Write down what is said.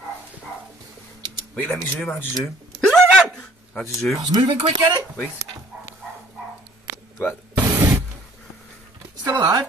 Wait, let me zoom. How'd you zoom? It's moving! How'd you zoom? It's moving quick, get it! Wait. What? Still alive.